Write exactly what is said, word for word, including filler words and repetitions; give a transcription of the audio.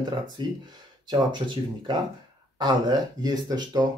Penetracji ciała przeciwnika, ale jest też to